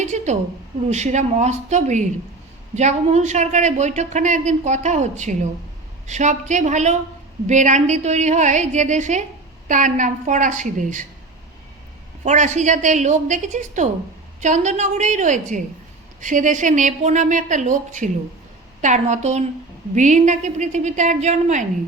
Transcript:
তো রুশিরা মস্ত বীর। জগমোহন সরকারের বৈঠকখানায় একদিন কথা হচ্ছিল, সবচেয়ে ভালো বেরান্ডি তৈরি হয় যে দেশে, তার নাম ফরাসি দেশ। ফরাসি জাতের লোক দেখেছিস তো? চন্দননগরেই রয়েছে। সে দেশে নেপো নামে একটা লোক ছিল, তার মতন বীর নাকি পৃথিবীতে আর জন্মায়নি।